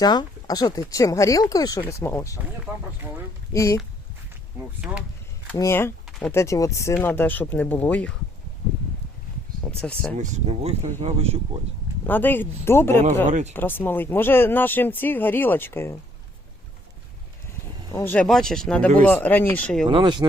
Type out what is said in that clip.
Да? А що ти, чим, горілкою, що ли, смолиш? А ні, там просмолив. І? Ну все. Ні. Вот эти вот все надо, щоб не було їх. Оце все. В смысле, не було, їх не треба вищупувати. Надо їх добре Вона згорить. Просмолити. Може, нашим ці горілочкою. Вже бачиш, треба Дивись, було раніше його. Вона починає.